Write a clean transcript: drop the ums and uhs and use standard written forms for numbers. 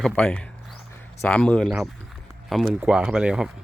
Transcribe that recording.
เข้าไป30,000แล้วครับ30,000กว่าเข้าไปแล้วครับ